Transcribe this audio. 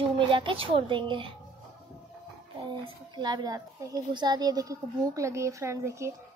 जू में जाके छोड़ देंगे। इसको खिला भी रहा, देखिए घुसा दिए। देखिए भूख लगी है फ्रेंड्स, देखिए।